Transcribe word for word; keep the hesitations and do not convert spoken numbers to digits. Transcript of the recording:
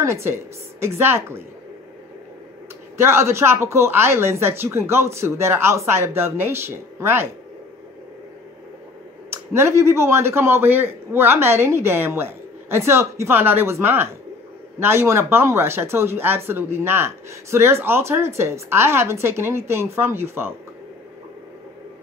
Alternatives. Exactly. There are other tropical islands that you can go to that are outside of Dove Nation. Right. None of you people wanted to come over here where I'm at any damn way until you found out it was mine. Now you want a bum rush. I told you absolutely not. So there's alternatives. I haven't taken anything from you folk.